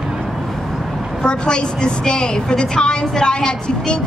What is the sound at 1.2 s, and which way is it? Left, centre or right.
A woman's voice, left.